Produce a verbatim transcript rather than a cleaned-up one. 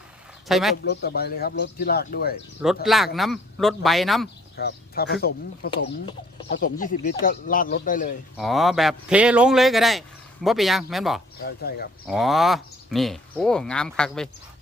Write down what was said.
ใช่ไหม รถแต่ใบเลยครับรถที่รากด้วย รถลากน้ำรถใบน้ำ ครับ ถ้าผสมผสมผสม ยี่สิบ ลิตรก็ราดรถได้เลย อ๋อแบบเทลงเลยก็ได้บ่เป็นหยังแม่นบ่ ใช่ใช่ครับ อ๋อ นี่ โอ้ งามคักไป